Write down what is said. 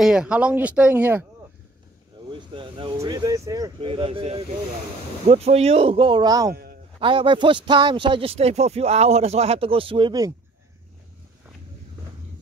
Here. How long you staying here? We stay, no, 3 days here. 3 days here. Good for you. Go around. I my first time, so I just stay for a few hours. That's why I have to go swimming.